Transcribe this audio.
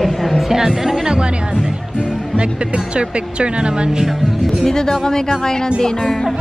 Si ate, anong ginagawa ni ate? Nagpe-picture-picture na naman siya. Dito daw kami kakain ng dinner.